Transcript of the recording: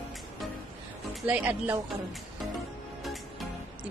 Lay adlaw karon.